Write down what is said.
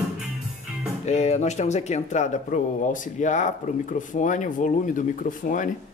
Nós temos aqui a entrada para o auxiliar, para o microfone, o volume do microfone.